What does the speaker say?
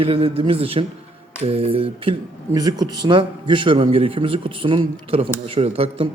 Belirlediğimiz için pil müzik kutusuna güç vermem gerekiyor. Müzik kutusunun bu tarafına şöyle taktım.